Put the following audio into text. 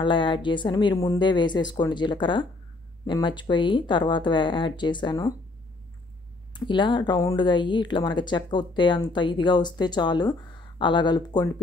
మళ్ళీ యాడ్ చేశాను. మీరు ముందే వేసేసుకోండి జీలకర్ర, నేను మర్చిపోయి తర్వాత యాడ్ చేశాను. ఇలా రౌండ్గా అయ్యి ఇట్లా మనకి చెక్క వస్తే అంత ఇదిగా వస్తే చాలు, అలా కలుపుకోండి.